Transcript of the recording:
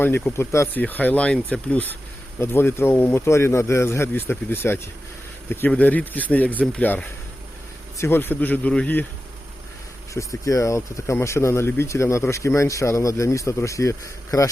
Комплектації Highline C+, на 2-літровому моторі на DSG 250. Такий буде рідкісний екземпляр. Ці гольфи дуже дорогі. Щось таке, але це така машина на любителя, вона трошки менша, але вона для міста трошки краще.